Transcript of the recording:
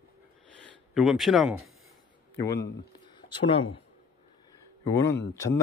요건 피나무, 요건 소나무, 요거는